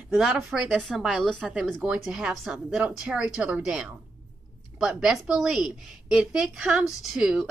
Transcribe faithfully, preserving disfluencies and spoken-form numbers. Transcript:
They're not afraid that somebody looks like them is going to have something. They don't tear each other down. But best believe, if it comes to